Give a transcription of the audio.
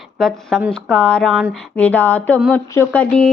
त्वत्संस्कारान् विधातुमुत्सुकधी।